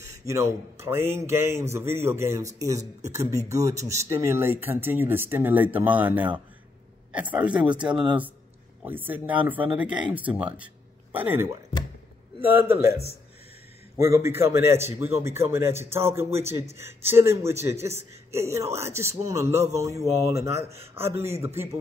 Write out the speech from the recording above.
You know, playing games, the video games, it can be good to stimulate, continue to stimulate the mind. Now, at first they was telling us, well, you're sitting down in front of the games too much. But anyway, nonetheless, we're going to be coming at you. We're going to be coming at you, talking with you, chilling with you. Just, you know, I just want to love on you all. And I believe the people